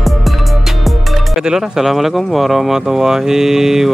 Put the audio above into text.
Oke, Lur, assalamualaikum warahmatullahi.